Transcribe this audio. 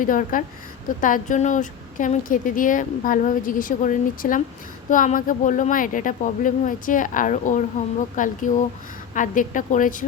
দরকার। তো তার জন্য ওকে আমি খেতে দিয়ে ভালোভাবে জিজ্ঞাসা করে নিচ্ছিলাম। তো আমাকে বললো, মা এটা একটা প্রবলেম হয়েছে, আর ওর হোমওয়ার্ক কালকে ও অর্ধেকটা করেছিল।